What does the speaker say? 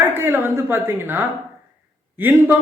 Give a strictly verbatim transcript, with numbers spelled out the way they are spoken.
வாழ்க்கையில வந்து பாத்தீங்கன்னா இன்பம்.